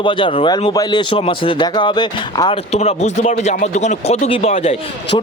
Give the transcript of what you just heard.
বাজার রয়্যাল মোবাইলে এসো, আমার সাথে দেখা হবে, আর তোমরা বুঝতে পারবে যে আমার দোকানে কত কী পাওয়া যায়। ছোট।